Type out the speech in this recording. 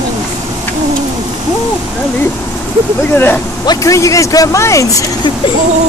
Look at that. Why couldn't you guys grab mine?